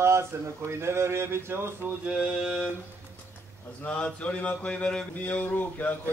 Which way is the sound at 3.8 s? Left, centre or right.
Left.